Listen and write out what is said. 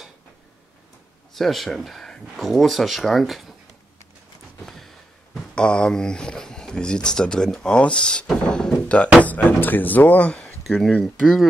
Sehr schön. Großer Schrank. Wie sieht's da drin aus? Da ist ein Tresor, genügend Bügel.